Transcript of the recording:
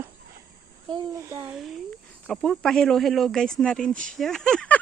Hello guys. Kapo, pa hello hello guys na rin siya.